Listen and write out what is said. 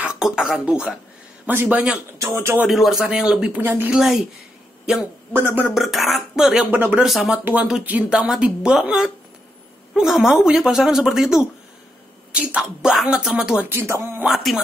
Takut akan Tuhan. Masih banyak cowok-cowok di luar sana yang lebih punya nilai, yang benar-benar berkarakter, yang benar-benar sama Tuhan tuh cinta mati banget. Lu gak mau punya pasangan seperti itu? Cinta banget sama Tuhan, cinta mati-matian.